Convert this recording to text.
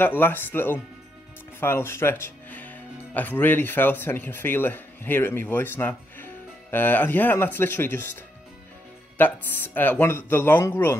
That last little final stretch, I've really felt it, and you can feel it, you can hear it in my voice now. And yeah, and that's literally just, that's one of the long run.